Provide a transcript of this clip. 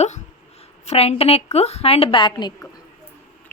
Front neck and back neck.